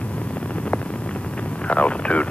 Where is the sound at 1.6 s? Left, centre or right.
Left.